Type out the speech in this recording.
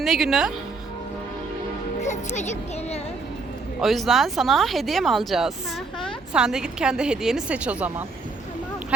Ne günü? Kız çocuk günü. O yüzden sana hediye mi alacağız? Aha. Sen de git kendi hediyeni seç o zaman. Tamam.